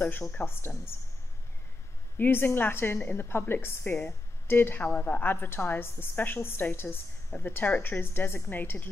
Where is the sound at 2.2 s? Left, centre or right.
Left.